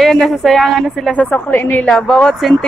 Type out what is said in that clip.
Ayun, nasasayangan na sila sa sukli nila. Bawat senti.